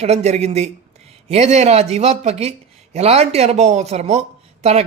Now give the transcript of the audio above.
జరిగింది. ఏదైనా జీవాత్మకి ఎలాంటి అనుభవం అవసరమో తన